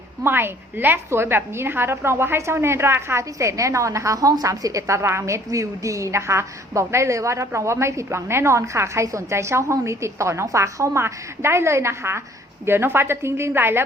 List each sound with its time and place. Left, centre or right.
0.2 s a woman's voice: right
3.3 s a woman's voice: right